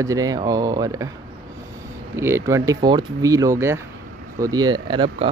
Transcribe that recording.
बज रहे हैं और ये 24th wheel हो गया सऊदी अरब का।